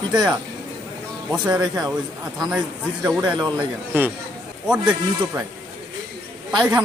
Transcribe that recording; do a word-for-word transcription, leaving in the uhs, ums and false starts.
পিটাইয়া বসায় রেখা ওই থানায় জিডিটা উড়াই লওয়ার লাগে অর্ধেক মৃত প্রায় পায়খানা।